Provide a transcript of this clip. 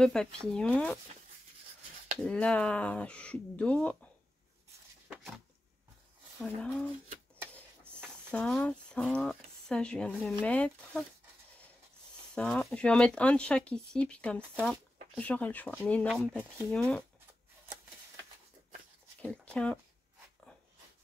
Le papillon, la chute d'eau, voilà, ça, ça, ça, je viens de le mettre, ça, je vais en mettre un de chaque ici, puis comme ça, j'aurai le choix. Un énorme papillon, quelqu'un.